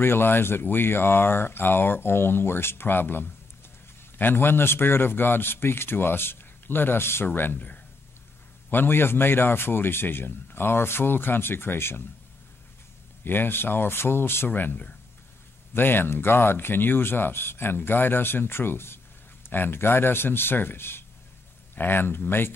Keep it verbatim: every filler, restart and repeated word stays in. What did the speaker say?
Realize that we are our own worst problem. And when the Spirit of God speaks to us, let us surrender. When we have made our full decision, our full consecration, yes, our full surrender, then God can use us and guide us in truth and guide us in service and make